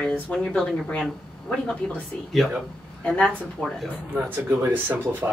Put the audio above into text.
Is when you're building your brand, what do you want people to see? Yep. And that's important. Yep. That's a good way to simplify.